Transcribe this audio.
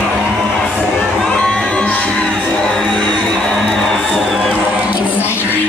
Exciting.